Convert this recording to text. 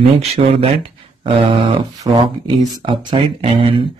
Make sure that frog is upside and